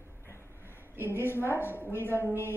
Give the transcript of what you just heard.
In this mask, we don't need